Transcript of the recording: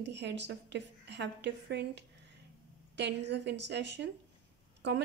The heads of have different tendons of insertion. Common.